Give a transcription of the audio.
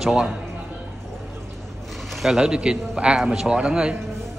ច្រកតែឥឡូវដូចគេផ្អាកមួយច្រកហ្នឹងហើយ។